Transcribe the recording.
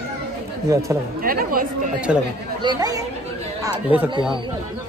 ये अच्छा लगा. है ना, मस्त. अच्छा लगा. लेना ये. ले सकते हैं, हाँ.